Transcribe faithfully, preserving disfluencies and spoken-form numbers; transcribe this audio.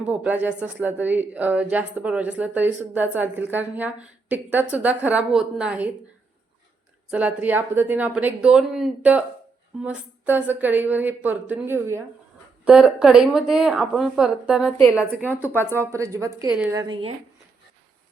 भोपळा जास्त असला तरी, जास्त बनवायचे असला तरीसुद्धा चालतील, कारण ह्या टिकतात सुद्धा, खराब होत नाहीत. चला तर या पद्धतीने आपण एक दोन मिनटं मस्त असं कढईवर हे परतून घेऊया. तर कढईमध्ये आपण परतताना तेलाचा किंवा तुपाचा वापर अजिबात केलेला नाही आहे.